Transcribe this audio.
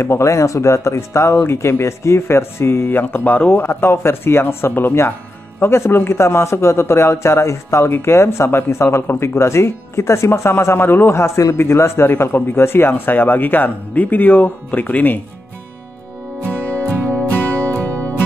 Handphone kalian yang sudah terinstall Gcam PSG versi yang terbaru atau versi yang sebelumnya. Oke, sebelum kita masuk ke tutorial cara install Gcam sampai penginstal file konfigurasi, kita simak sama-sama dulu hasil lebih jelas dari file konfigurasi yang saya bagikan di video berikut ini.